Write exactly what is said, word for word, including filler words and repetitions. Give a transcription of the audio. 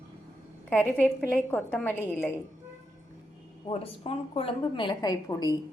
கறிவேப்பிலை, கொத்தமல்லி இலை, ஒரு ஸ்பூன் குழம்பு மிளகாய் பொடி.